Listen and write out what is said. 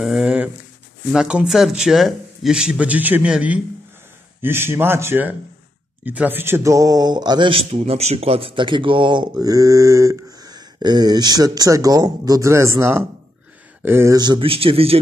Na koncercie, jeśli będziecie mieli, jeśli macie i traficie do aresztu, na przykład takiego śledczego do Drezna, żebyście wiedzieli,